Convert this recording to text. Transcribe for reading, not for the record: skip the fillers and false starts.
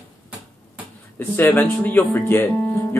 They say eventually you'll forget. You